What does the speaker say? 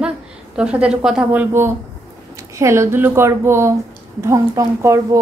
না, তোর সাথে একটু কথা বলবো, খেলাধুলো করবো, ঢং টং করবো।